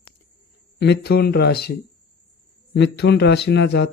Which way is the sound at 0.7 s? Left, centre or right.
Left.